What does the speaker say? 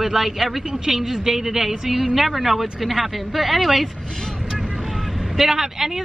Like, everything changes day to day, so you never know what's gonna happen. But anyways, they don't have any of